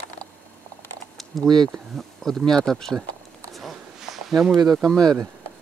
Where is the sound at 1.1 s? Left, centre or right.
Centre.